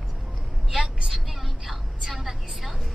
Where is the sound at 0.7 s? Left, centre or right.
Centre.